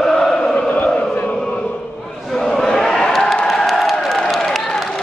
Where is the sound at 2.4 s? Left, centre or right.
Centre.